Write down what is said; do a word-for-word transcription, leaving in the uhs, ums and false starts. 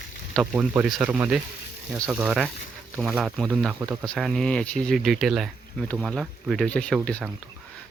तपोवन परिसरमध्ये हे असं घर आहे. तुम्हाला आतमधून दाखवतो कसं आहे आणि याची जी डिटेल आहे मी तुम्हाला व्हिडिओच्या शेवटी सांगतो.